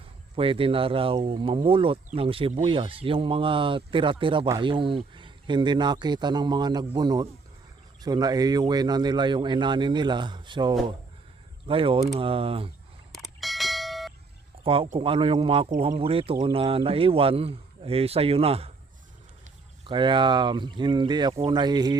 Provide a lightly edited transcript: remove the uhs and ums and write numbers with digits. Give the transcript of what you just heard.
Pwede na raw mamulot ng sibuyas. Yung mga tira-tira ba, yung hindi nakita ng mga nagbunot. So naiuwi na nila yung inani nila. So ngayon, kung ano yung makuha mo rito na naiwan, eh sa'yo na. Kaya hindi ako nahihiya.